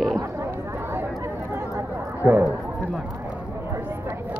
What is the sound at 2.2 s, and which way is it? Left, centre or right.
Speech, right.